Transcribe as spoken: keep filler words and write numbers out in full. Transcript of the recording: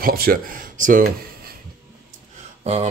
Off yet. So, um,